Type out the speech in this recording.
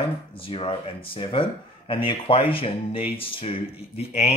0, and 7. And the equation needs to, the